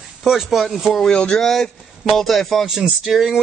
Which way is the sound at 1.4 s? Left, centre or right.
Centre.